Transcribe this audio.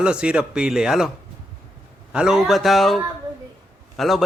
હાલો, syrup પી લે. હાલો હાલો, ઊભા થાવ. હાલો.